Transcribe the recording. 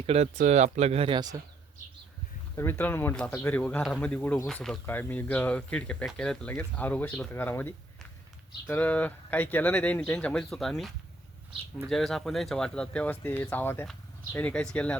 इकडंच आपलं घर आहे असं. तर मित्रांनो, म्हटलं आता घरी व घरामध्ये कुठं बसतो काय मी खिडक्या पॅक केल्या तर लगेच आरो बसलो होतं घरामध्ये. तर काही केलं नाही त्यांनी, त्यांच्यामध्येच होतो आम्ही. मग ज्यावेळेस आपण त्यांच्या वाटत जातो तेव्हाच ते चावा त्या, त्यांनी काहीच केलं नाही.